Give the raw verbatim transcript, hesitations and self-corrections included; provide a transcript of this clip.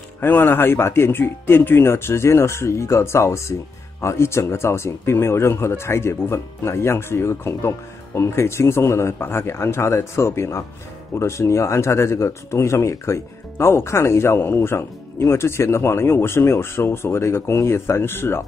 另外呢，还有一把电锯，电锯呢直接呢是一个造型啊，一整个造型，并没有任何的拆解部分。那一样是有一个孔洞，我们可以轻松的呢把它给安插在侧边啊，或者是你要安插在这个东西上面也可以。然后我看了一下网络上，因为之前的话呢，因为我是没有收所谓的一个工业三式啊。